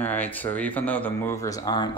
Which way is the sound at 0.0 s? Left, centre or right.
Centre.